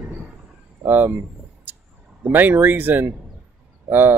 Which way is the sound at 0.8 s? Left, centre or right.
Right.